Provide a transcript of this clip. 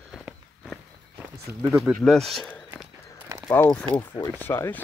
It's a little bit less powerful for its size.